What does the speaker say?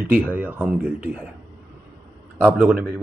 है या हम गिल्टी है। आप लोगों ने मेरी।